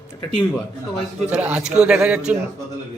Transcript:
একটা team work, সবাই কিছু। স্যার, আজকেও দেখা যাচ্ছে। হাসপাতালের।